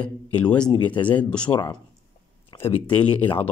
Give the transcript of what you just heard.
الوزن بيتزايد بسرعة، فبالتالي العضلات.